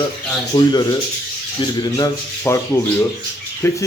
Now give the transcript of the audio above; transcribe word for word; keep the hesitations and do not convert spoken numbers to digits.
Aynen. Huyları birbirinden farklı oluyor. Peki.